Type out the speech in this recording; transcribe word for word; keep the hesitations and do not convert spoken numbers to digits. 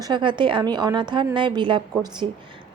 কশাঘাতে আমি অনাথার ন্যায় বিলাপ করছি।